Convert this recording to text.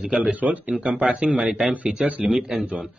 Physical resource encompassing maritime features, limit and zone.